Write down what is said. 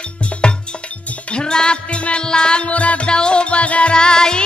रात में लांगुर दो बगराई।